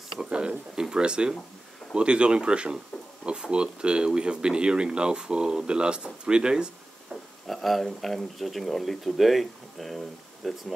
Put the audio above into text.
Okay, impressive. What is your impression of what we have been hearing now for the last 3 days? I'm judging only today. That's